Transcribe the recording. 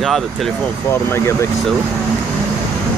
هذا التليفون 4 ميجا بكسل.